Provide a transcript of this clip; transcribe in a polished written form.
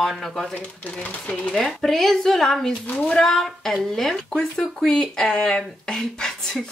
Cose che potete inserire. Preso la misura L. Questo qui è il pezzo in